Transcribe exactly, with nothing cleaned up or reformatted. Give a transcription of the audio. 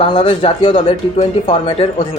বাংলাদেশ জাতীয় দলের T twenty ফরম্যাটের অধিনায়ক।